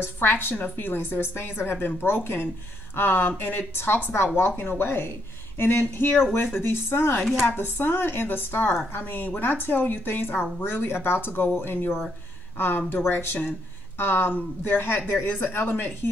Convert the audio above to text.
Fraction of feelings. There's things that have been broken, and it talks about walking away. And then here with the sun, you have the sun and the star. I mean, when I tell you things are really about to go in your direction, there is an element here.